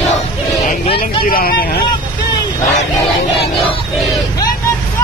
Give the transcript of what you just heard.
आंदोलन की राह में है।